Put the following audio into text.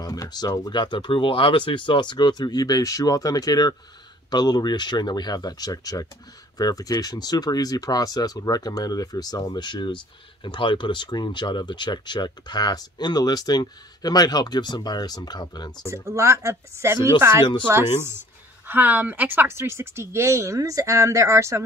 On there. So we got the approval. Obviously, still has to go through eBay Shoe Authenticator, but a little reassuring that we have that check, check verification. Super easy process. Would recommend it if you're selling the shoes, and probably put a screenshot of the check, check pass in the listing. It might help give some buyers some confidence. A lot of 75 so plus Xbox 360 games. There are some.